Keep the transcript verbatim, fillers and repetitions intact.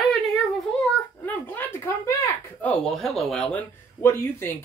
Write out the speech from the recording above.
I've been here before, and I'm glad to come back. Oh, well, hello, Ellen. What do you think?